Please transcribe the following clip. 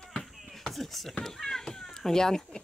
Regarde.